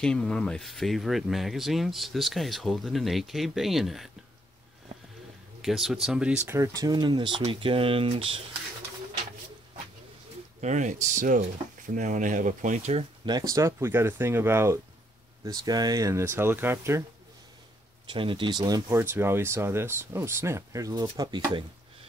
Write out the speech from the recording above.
Became one of my favorite magazines. This guy's holding an AK bayonet. Guess what somebody's cartooning this weekend? Alright, so from now on I have a pointer. Next up, we got a thing about this guy and this helicopter. China Diesel Imports, we always saw this. Oh, snap, here's a little puppy thing.